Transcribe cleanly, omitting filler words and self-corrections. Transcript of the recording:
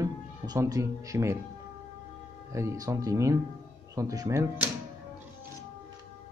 وسنتي شمال. ادي سنتي يمين وسنتي شمال.